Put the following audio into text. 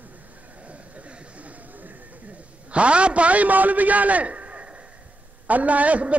ہاں بھائی مولویاں نے، اللہ اس۔